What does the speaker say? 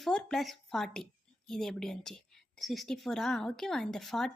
4 + 40 இது எப்படி வந்துச்சு? 64ஆ? ஓகேவா? இந்த 40.